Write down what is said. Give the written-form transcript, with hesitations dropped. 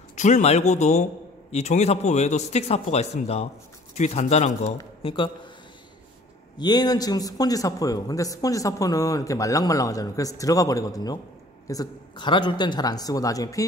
줄 말고도 이 종이 사포 외에도 스틱 사포가 있습니다. 뒤에 단단한 거. 그러니까 얘는 지금 스폰지 사포예요. 근데 스폰지 사포는 이렇게 말랑말랑하잖아요. 그래서 들어가 버리거든요. 그래서 갈아줄 땐 잘 안 쓰고 나중에.